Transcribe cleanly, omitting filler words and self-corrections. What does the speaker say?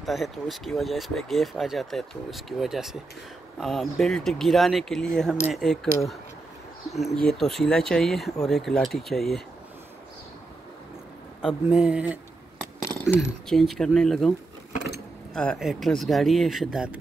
है तो उसकी वजह इस पर गैप आ जाता है, तो उसकी वजह से बेल्ट गिराने के लिए हमें एक ये तोसीला चाहिए और एक लाठी चाहिए। अब मैं चेंज करने लगा हूँ। एट्रस गाड़ी है शद्दाद।